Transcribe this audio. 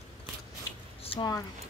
Swan.